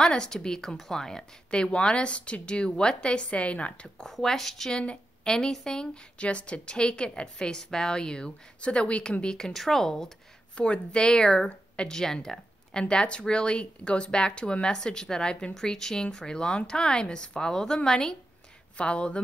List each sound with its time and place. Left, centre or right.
0.0 s speech: centre
1.5 s a woman's voice: centre
4.0 s a woman's voice: centre
10.5 s a woman's voice: left